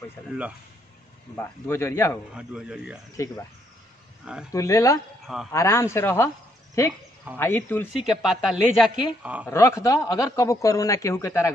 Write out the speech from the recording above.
पैसा। ल। बा 2000 हो। हाँ, 2000। ठीक बा। हाँ। तू ले ला। हाँ। आराम से रह, ठीक। हाँ। आ ई तुलसी के पाता ले जाके रख दो, अगर कबो कोरोना केहू के तारा।